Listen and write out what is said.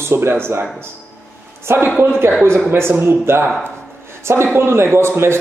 Sobre as águas. Sabe quando que a coisa começa a mudar? Sabe quando o negócio começa